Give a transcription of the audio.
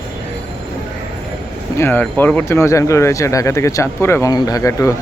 আর পরবর্তী নৌযানগুলো রয়েছে ঢাকা থেকে চাঁদপুর এবং ঢাকা টু